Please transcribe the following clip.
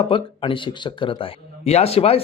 आणि शिक्षक करत आहे. याशिवाय.